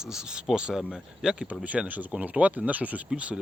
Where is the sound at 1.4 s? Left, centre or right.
Right.